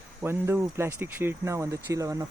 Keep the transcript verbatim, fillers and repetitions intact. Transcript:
ಒಂದು ಪ್ಲಾಸ್ಟಿಕ್ ಶೀಟ್ನ ಒಂದು ಚೀಲವನ್ನು.